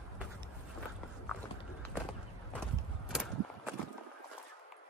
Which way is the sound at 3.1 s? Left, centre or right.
Centre.